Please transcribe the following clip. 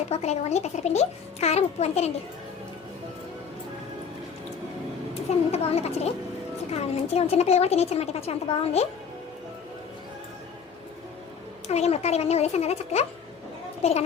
కలుపుకోలేదు, only పెసరపిండి, కారం, ఉప్పు అంతేనండి. అసలు ఎంత బాగుంది పచ్చడి, అసలు కారం మంచిగా ఉంది. చిన్నపిల్లలు కూడా తినేచ్చు అనమాట పచ్చడి, అంత బాగుంది. అలాగే ములక్కాడ ఇవన్నీ వదిలేసాం కదా, చక్కగా పెరుగు.